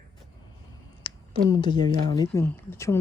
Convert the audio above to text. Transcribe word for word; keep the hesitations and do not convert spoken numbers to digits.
ต้นมันจะยาวๆนิดนึงช่วง